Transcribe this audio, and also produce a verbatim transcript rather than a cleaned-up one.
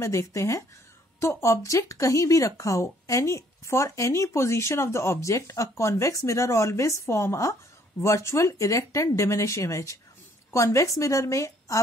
में देखते हैं तो ऑब्जेक्ट कहीं भी रखा हो, any for any position of the object a convex mirror always form a virtual erect and diminish image. Convex mirror में आप।